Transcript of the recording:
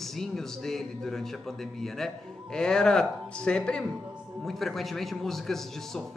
Dele durante a pandemia, né? Era sempre, muito frequentemente, músicas de sofrer.